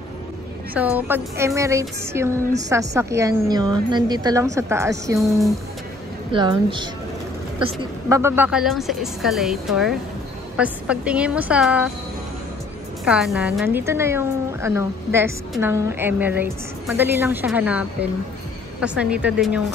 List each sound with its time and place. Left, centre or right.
0.7 s a woman's voice: centre
8.1 s a woman's voice: centre
13.0 s a woman's voice: centre